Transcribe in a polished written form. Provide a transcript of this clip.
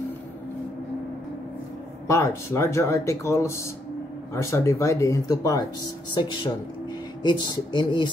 Parts. Larger articles are subdivided into parts. Section. Each in